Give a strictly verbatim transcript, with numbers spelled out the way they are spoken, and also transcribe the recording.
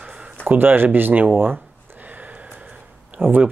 Куда же без него? Вы.